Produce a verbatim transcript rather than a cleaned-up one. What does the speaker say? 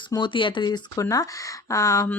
Smoothie అయితే తీసుకున్నా.